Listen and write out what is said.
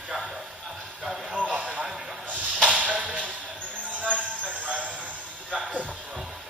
Nice.